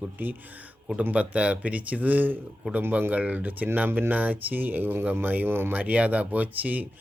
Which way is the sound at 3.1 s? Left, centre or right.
Right.